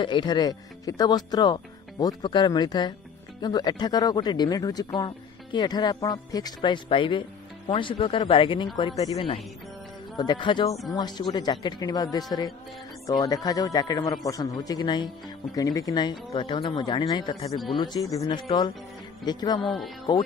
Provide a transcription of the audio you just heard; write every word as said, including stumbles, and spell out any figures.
ଏଇଠାରେ ଶୀତ ବସ୍ତ୍ର ବହୁତ ପ୍ରକାର ମିଳିଥାଏ, କିନ୍ତୁ ଏଠାକାର ଗୋଟେ ଡିମେରିଟ୍ ହେଉଛି କ'ଣ କି ଏଠାରେ ଆପଣ ଫିକ୍ସଡ ପ୍ରାଇସ୍ ପାଇବେ, କୌଣସି ପ୍ରକାର ବାର୍ଗେନିଂ କରିପାରିବେ ନାହିଁ। ତ ଦେଖାଯାଉ, ମୁଁ ଆସିଛି ଗୋଟେ ଜ୍ୟାକେଟ୍ କିଣିବା ଉଦ୍ଦେଶ୍ୟରେ। ତ ଦେଖାଯାଉ ଜ୍ୟାକେଟ୍ ମୋର ପସନ୍ଦ ହେଉଛି କି ନାହିଁ, ମୁଁ କିଣିବି କି ନାହିଁ, ତ ଏତେ ମଧ୍ୟ ମୁଁ ଜାଣିନାହିଁ। ତଥାପି ବୁଲୁଛି ବିଭିନ୍ନ ଷ୍ଟଲ୍, ଦେଖିବା ମୁଁ କେଉଁଠି।